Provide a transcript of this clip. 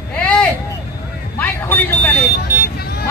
ए, mic रखो नीचे पहले।